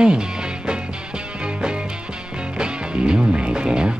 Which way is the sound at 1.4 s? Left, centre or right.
Centre.